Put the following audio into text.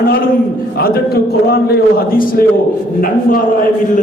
ஆனாலும் அதற்கு குர்ஆன்லயோ ஹதீஸ்லயோ நன்மாராயம் இல்லை.